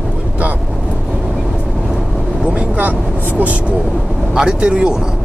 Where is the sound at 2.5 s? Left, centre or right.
Right.